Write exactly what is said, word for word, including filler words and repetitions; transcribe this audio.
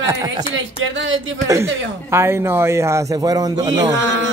La derecha y la izquierda es diferente, viejo. Ay, no, hija, se fueron. No.